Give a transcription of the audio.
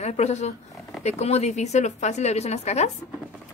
El proceso de cómo difícil o fácil abrir son las cajas.